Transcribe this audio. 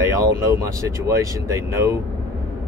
They all know my situation. They know.